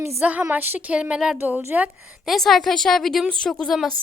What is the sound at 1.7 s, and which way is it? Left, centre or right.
Speech, right.